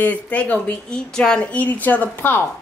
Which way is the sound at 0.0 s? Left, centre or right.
Centre.